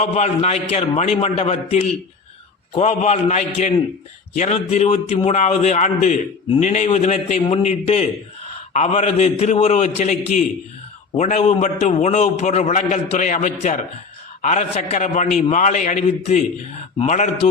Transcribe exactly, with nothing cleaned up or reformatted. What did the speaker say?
கோபால் நாய்க்கர் மணிமண்டபத்தில் கோபால் நாய்க்கரின் இருநூத்தி இருபத்தி மூணாவது ஆண்டு நினைவு தினத்தை முன்னிட்டு அவரது திருவுருவச் சிலைக்கு உணவு மற்றும் உணவுப் பொருள் வழங்கல் துறை அமைச்சர் அர சக்கரபாணி மாலை அணிவித்து மலர் தூவி.